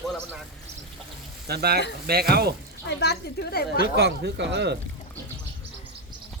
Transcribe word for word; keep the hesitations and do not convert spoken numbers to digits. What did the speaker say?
จันบาแบกเอา ไอ้บ้านสิถือได้บ่ ถือกล่องถือกล่องเออ